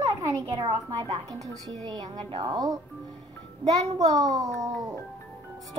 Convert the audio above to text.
I kind of get her off my back until she's a young adult. Then we'll